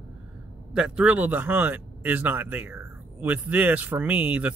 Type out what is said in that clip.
That thrill of the hunt is not there. With this, for me, the